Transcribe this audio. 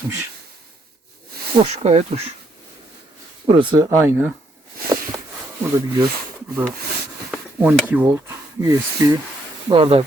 Hoş, gayet hoş. Burası aynı. Burada bir göz. Burada 12 volt USB bardak.